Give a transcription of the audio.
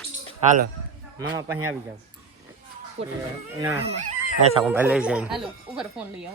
હાલો મામા પાસે આવી જાવ. ના, એસા હું લઈ જઈને. હાલો, ઉપર ફોન લઈ આવો.